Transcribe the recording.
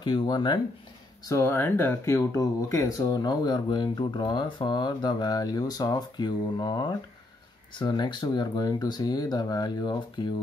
Q1 and Q2. Okay, so now we are going to draw for the values of Q0. So next we are going to see the value of Q.